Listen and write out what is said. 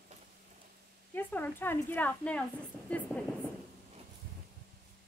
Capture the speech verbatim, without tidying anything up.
Guess what I'm trying to get off now is this, this piece.